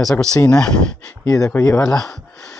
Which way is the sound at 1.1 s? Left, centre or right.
Left.